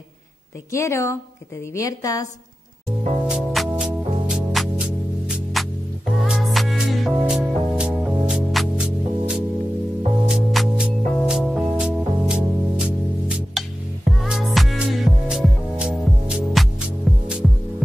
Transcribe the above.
Te quiero, que te diviertas.